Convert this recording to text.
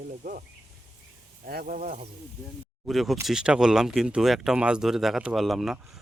ঘুরে খুব চেষ্টা করলাম, কিন্তু একটা মাছ ধরে দেখাতে পারলাম না।